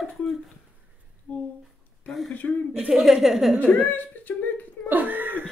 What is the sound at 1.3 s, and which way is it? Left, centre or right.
Speech, left.